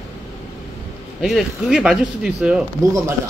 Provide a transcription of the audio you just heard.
아니 근데 그게 맞을 수도 있어요. 뭐가 맞아?